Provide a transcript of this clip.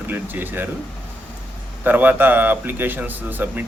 Release చేశారు. తర్వాత applications submit.